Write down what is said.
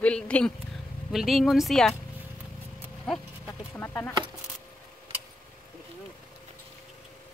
Welding. Weldingon siya. Eh, sakit sa mata na.